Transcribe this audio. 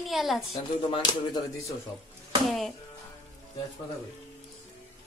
এলাচ। তুমি তো মাংসের ভিতরে দিছো সব। হ্যাঁ। তেজপাতা কই?